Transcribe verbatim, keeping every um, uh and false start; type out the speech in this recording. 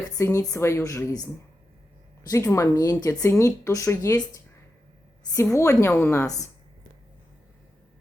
Ценить свою жизнь. Жить в моменте, ценить то, что есть сегодня у нас.